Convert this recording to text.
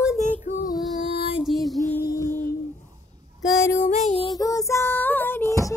देखूं आज भी, करूँ मैं ये गुजारिश।